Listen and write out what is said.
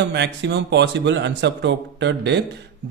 Maximum possible unsupported depth.